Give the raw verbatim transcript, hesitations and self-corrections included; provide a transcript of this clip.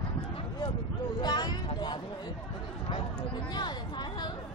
Mình nhớ là tha thứ.